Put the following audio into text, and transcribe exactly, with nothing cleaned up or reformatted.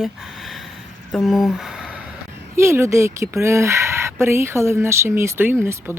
Тому є люди, які при- переїхали в наше місто, їм не сподобалося.